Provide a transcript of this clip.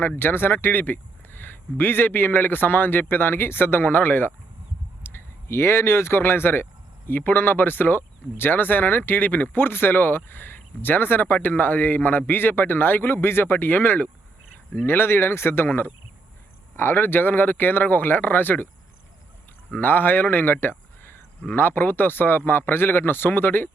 Janasena, TDP, BJP ఎమ్మెల్యేలకు సమాధానం చెప్పేదానికి సిద్ధంగా ఉన్నారా లేదా? ఏ నియోజకవర్గంలో అయినా సరే ఇప్పుడున్న పరిస్థితిలో జనసేనని, టీడీపీని పూర్తి స్థాయిలో జనసేన పార్టీ మన బీజేపీ పార్టీ నాయకులు, బీజేపీ పార్టీ ఎమ్మెల్యేలు నిలదీయడానికి సిద్ధంగా ఉన్నారు. ఆల్రెడీ జగన్ గారు కేంద్రానికి ఒక లెటర్ రాశాడు. నా హయాలో నేను కట్టా, నా ప్రభుత్వ మా ప్రజలు కట్టిన సొమ్ముతోటి.